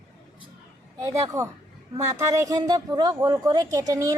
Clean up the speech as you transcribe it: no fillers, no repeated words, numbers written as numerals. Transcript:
এই দেখো মাথার এখান দিয়ে পুরো গোল করে কেটে নিয়ে।